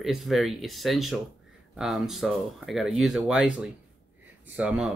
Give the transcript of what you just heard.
It's very essential. So I gotta use it wisely. So I'm gonna